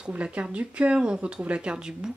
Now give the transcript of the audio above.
On retrouve la carte du cœur, on retrouve la carte du bouquet.